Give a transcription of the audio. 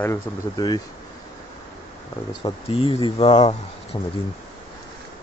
So ein bisschen durch. Also das war die, die war, was haben wir die?